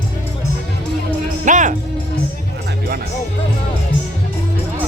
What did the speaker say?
அண்ணா, அண்ணா, இப்படி வாண்ணா.